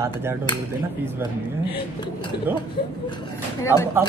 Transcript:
$7000 देना, फीस भरनी है। दे दो। अब।